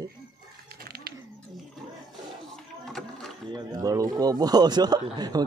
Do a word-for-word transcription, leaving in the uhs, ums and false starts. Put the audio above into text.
બળુકો બહુ છો.